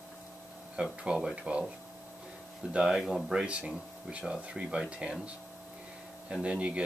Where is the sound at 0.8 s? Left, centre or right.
Centre.